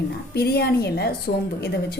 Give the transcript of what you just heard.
பிரியாணி இலை, சோம்பு இதை வச்சு.